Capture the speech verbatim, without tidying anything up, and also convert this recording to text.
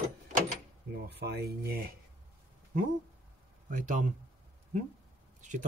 No fajne. Hm? Aj tam. Hm? Ešte tam.